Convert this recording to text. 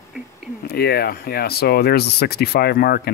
Yeah, so there's the 65 mark, and